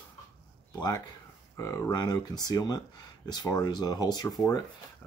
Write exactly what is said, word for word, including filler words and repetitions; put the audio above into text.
Black uh, Rhino concealment as far as a holster for it.